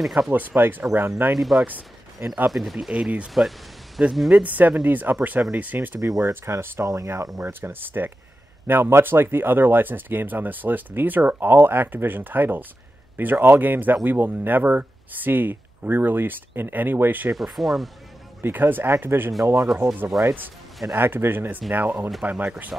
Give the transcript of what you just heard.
A couple of spikes around 90 bucks and up into the 80s, but the mid 70s, upper 70s seems to be where it's kind of stalling out and where it's going to stick. Now, much like the other licensed games on this list, these are all Activision titles. These are all games that we will never see re-released in any way, shape, or form because Activision no longer holds the rights and Activision is now owned by Microsoft.